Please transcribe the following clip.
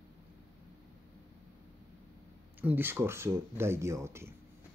Un discorso da idioti.